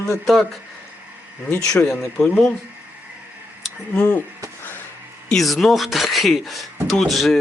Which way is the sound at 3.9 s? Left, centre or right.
Left.